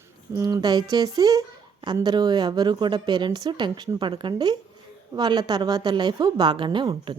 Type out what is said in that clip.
దయచేసి అందరూ ఎవరు కూడా పేరెంట్స్ టెన్షన్ పడకండి, వాళ్ళ తర్వాత లైఫ్ బాగానే ఉంటుంది.